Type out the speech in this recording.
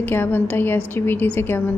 क्या बनता है या SGPT से क्या बनता है।